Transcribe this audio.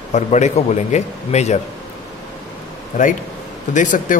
और बड़े को बोलेंगे मेजर, राइट। तो देख सकते हो।